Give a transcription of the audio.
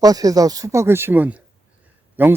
밭에다 수박을 심은.